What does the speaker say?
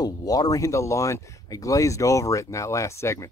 Watering the lawn. I glazed over it in that last segment.